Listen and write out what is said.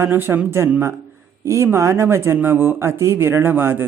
ಮಾನುಷಂ ಜನ್ಮ. ಈ ಮಾನವ ಜನ್ಮವು ಅತಿ ವಿರಳವಾದುದು.